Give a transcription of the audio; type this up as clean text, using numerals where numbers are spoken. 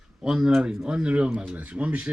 10 lira vereyim. 10 lira olmaz kardeşim. 15 lira.